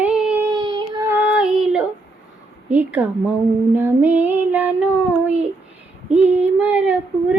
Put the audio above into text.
హాయిలో ఇక మౌనమేలనోయి ఈ మరపురాని.